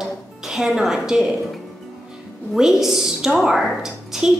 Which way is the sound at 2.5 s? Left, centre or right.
Centre.